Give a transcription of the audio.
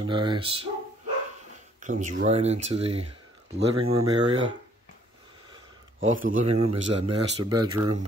Nice. Comes right into the living room area. Off the living room is that master bedroom.